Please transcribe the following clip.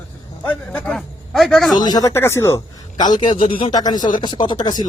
40,000 টাকা ছিল। কালকে যে দুজন টাকা নিছে ওদের কাছে কত টাকা ছিল?